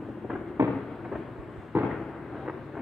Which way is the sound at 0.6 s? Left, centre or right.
Right.